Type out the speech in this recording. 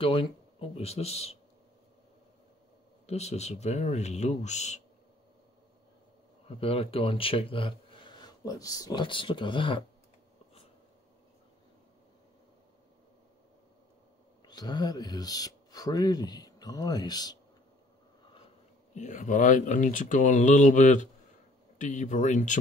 going. Oh, is this? This is very loose. I better go and check that. Let's look at that. That is pretty nice. Yeah, but I need to go a little bit deeper into